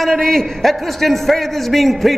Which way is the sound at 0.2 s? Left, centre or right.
Centre.